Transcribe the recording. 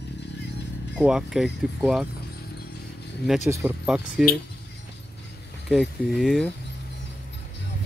Kwak, kijkt u, kwak. Netjes verpakt zie ik. Kijkt u hier.